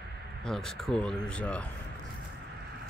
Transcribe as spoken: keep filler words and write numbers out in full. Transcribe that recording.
That looks cool. There's uh,